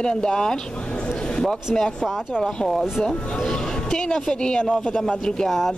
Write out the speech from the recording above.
Andar, box 64, Ala Rosa. Tem na Feirinha Nova da Madrugada.